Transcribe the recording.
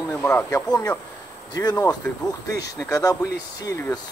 Мрак. Я помню 90-е, 2000-е, когда были Сильвес,